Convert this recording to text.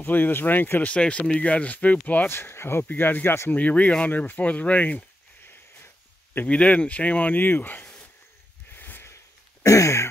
Hopefully this rain could have saved some of you guys' food plots. I hope you guys got some urea on there before the rain. If you didn't, shame on you.